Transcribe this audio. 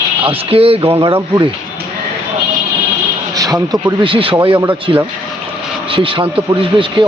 আজকে গঙ্গারামপুরে শান্ত পরিবেশেই সবাই আমরা ছিলাম। সেই শান্ত পরিবেশকে